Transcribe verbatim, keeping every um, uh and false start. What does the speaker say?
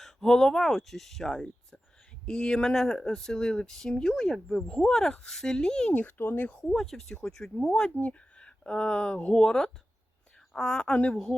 Голова очищається. І мене е, селили в сім'ю, якби в горах, в селі, ніхто не хоче, всі хочуть модні, е, город, а, а не в.